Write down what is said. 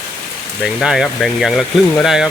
แบ่งได้ครับ แบ่งอย่างละครึ่งก็ได้ครับ